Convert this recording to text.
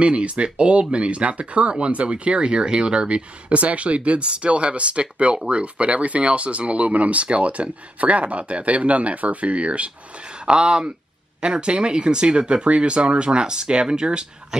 Minis, the old Minis, not the current ones that we carry here at Haylett RV. This actually did still have a stick-built roof, but everything else is an aluminum skeleton. Forgot about that. They haven't done that for a few years. Entertainment, you can see that the previous owners were not scavengers. I